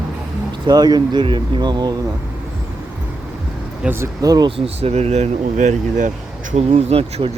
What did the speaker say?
Bir daha gönderiyorum İmamoğlu'na. Yazıklar olsun size verilen o vergiler. Çoluğunuzdan çocuğunuzdan.